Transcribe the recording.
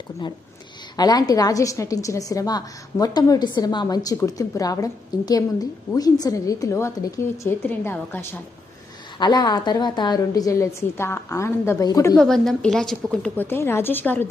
అలాంటి రాజేష్ నటించిన సినిమా మొట్టమొదటి సినిమా మంచి గుర్తింపు రావడం, ఇంకేముంది, ఊహించని రీతిలో అతడికి చేతి నిండా అవకాశాలు. అలా ఆ తర్వాత రెండు జల్లెల సీత, ఆనంద భైరవి, కుటుంబ బంధం ఇలా చెప్పుకుంటూ పోతే రాజేష్ గారు.